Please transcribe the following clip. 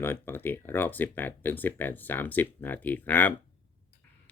โดยปกติรอบ 18 ถึง 18:30 นาทีครับ